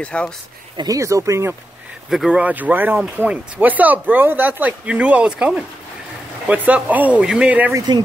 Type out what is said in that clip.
House, and he is opening up the garage right on point. What's up, bro? That's like you knew I was coming. What's up? Oh, you made everything.